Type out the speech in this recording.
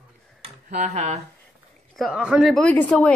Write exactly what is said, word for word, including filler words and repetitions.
Haha. So a hundred, but we can still win.